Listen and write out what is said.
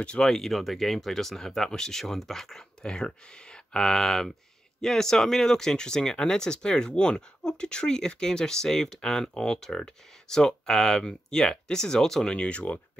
Which is why, you know, the gameplay doesn't have that much to show in the background there. Yeah, so I mean, it looks interesting. And it says players 1 up to 3 if games are saved and altered. So yeah, this is also an unusual.